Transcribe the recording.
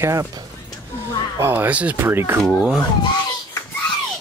Cap. Wow. Oh, this is pretty cool.